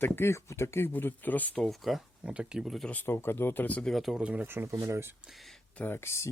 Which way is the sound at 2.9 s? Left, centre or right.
Left.